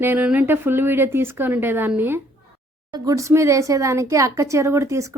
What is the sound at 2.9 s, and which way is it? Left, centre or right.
Speech, right.